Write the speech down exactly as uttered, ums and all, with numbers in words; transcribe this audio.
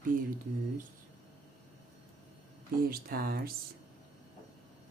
Bir düz, bir ters.